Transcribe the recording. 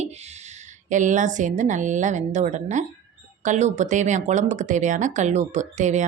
எல்லாம் சேர்ந்து நல்லா வெந்த உடனே கல் உப்பு தேவையான, குழம்புக்கு தேவையான கல் உப்பு தேவையான.